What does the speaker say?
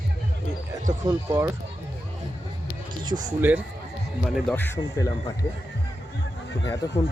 এতক্ষণ পর কিছু ফুলের মানে দর্শন পেলাম মাঠে, মানে এতক্ষণ।